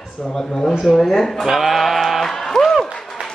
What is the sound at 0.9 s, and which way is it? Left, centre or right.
Speech, centre.